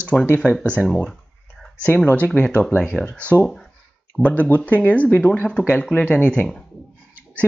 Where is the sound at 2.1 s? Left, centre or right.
Left.